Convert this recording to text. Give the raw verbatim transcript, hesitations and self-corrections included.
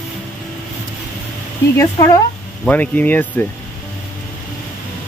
কি গেস করো? মানে কি নিয়ে এসছে?